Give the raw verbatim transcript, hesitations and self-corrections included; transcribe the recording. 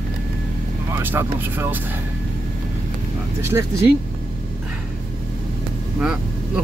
Oh, hij staat al op zijn velst. Nou, het is slecht te zien. Maar nog.